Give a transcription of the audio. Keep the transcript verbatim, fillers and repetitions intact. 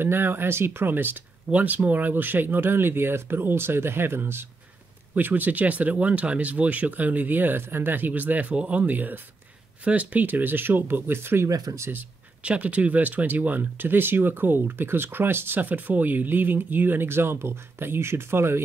Now, as he promised, once more I will shake not only the earth, but also the heavens, which would suggest that at one time his voice shook only the earth, and that he was therefore on the earth. First Peter is a short book with three references. Chapter two, verse twenty-one, To this you were called, because Christ suffered for you, leaving you an example that you should follow.